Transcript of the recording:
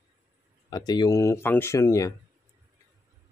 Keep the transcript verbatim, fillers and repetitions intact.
At yung function niya.